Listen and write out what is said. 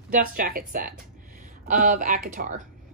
Dust jacket set of ACOTAR.